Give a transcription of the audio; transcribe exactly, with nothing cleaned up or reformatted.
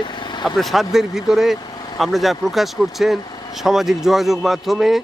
আপনার সাধ্যের ভিতরে আপনারা যা প্রকাশ করছেন সামাজিক যোগাযোগ মাধ্যমে।